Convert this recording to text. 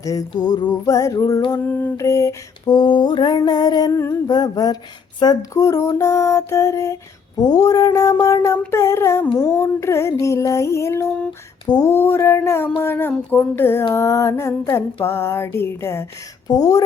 குருவருள் ஒன்றே. பூரணரென்பவர் சத்குருநாதரே. பூரண மனம் பெற மூன்று நிலையிலும் பூரண மனம் கொண்டு ஆனந்தன் பாடிட. பூரண.